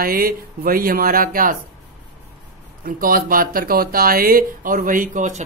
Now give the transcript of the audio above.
है, वही हमारा क्या कॉस 72 का होता है और वही कॉस।